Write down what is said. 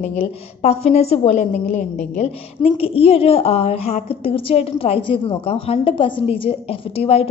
ഉണ്ടെങ്കിൽ, പഫിനെസ് പോലെ എന്തെങ്കിലും ഉണ്ടെങ്കിൽ നിങ്ങൾക്ക് ഈ ഒരു ഹാക്ക് തീർച്ചയായിട്ടും ട്രൈ ചെയ്ത് നോക്കാം. 100% എഫക്റ്റീവായിട്ട്.